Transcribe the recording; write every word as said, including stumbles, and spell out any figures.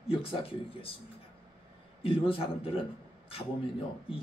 역사 교육이었습니다. 일본 사람들은 가보면요, 이